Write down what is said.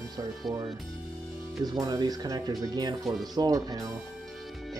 Sorry, for is one of these connectors again for the solar panel.